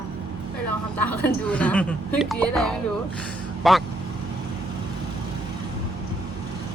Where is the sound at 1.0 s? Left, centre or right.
Centre.